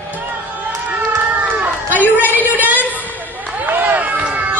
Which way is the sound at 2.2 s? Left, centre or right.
Right.